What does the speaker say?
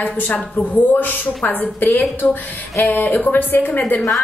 Puxado pro roxo, quase preto. Eu conversei com a minha dermato.